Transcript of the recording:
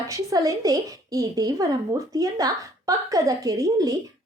ರಕ್ಷಿಸಲೆಂದೇ ಈ ದೇವರ ಮೂರ್ತಿಯನ್ನ ಪಕ್ಕದ ಕೆರೆಯಲ್ಲಿ.